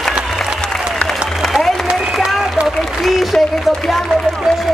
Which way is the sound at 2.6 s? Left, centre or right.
Centre.